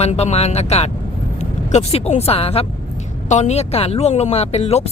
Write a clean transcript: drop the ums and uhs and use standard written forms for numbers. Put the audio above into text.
มันประมาณอากาศ เกือบ 10 องศาครับ ตอนนี้อากาศร่วงลงมาเป็นลบ